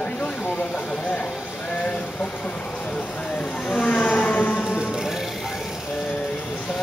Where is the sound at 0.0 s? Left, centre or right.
Left.